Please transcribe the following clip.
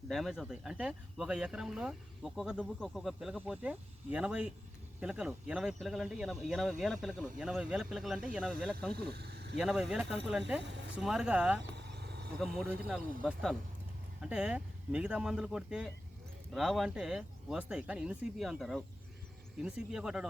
Damage అవుతాయి. అంటే ఒక ఎకరంలో ఒక్కొక్క దుబ్బుకి ఒక్కొక్క పిలక పోతే 80 పిలకలు, 80 పిలకలు అంటే 80,000 పిలకలు, 80,000 పిలకలు అంటే 80,000 కంకులు, 80,000 కంకులు అంటే సుమారుగా ఒక 3 నుంచి 4 బస్తాలు. అంటే మిగతా మందులు కొడితే రావా అంటే వస్తాయి, కానీ ఇన్సిపియా అంత రావు. ఇన్సిపియా కొట్టడం.